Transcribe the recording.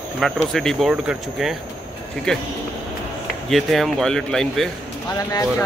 Metro से डीबोर्ड कर चुके हैं, ठीक है। ये थे हम वॉयलेट लाइन पे और।